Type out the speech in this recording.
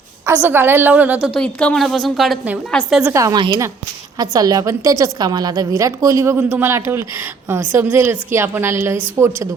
असं काढायला लावलं ना तर तो इतका मनापासून काढत नाही, पण आज त्याचं काम आहे ना, आज चाललो आहे आपण त्याच्याच कामाला. आता विराट कोहली बघून तुम्हाला आठवलं, समजेलच की आपण आलेलो आहे स्पोर्टच्या दुकानात.